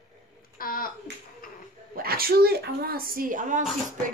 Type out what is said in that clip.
Well, actually, I want to see.